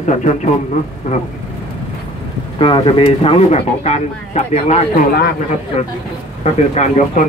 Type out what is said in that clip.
สวนชวนชมเนาะนะครับ ก็จะมีทั้งรูปแบบของการจับเรียงรากโชว์รากนะครับนะ ก็คือการยกต้น